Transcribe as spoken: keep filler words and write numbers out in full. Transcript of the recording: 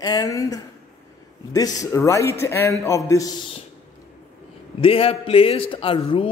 End, this right end of this, they have placed a roof.